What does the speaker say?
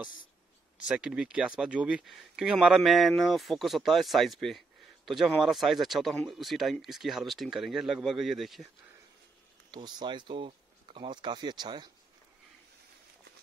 Second week के आसपास, जो भी, क्योंकि हमारा मेन फोकस होता है साइज़ पे। तो जब हमारा साइज़ अच्छा होता है हम उसी टाइम इसकी हार्वेस्टिंग करेंगे। लगभग ये देखिए, तो साइज़ तो हमारा काफ़ी अच्छा है।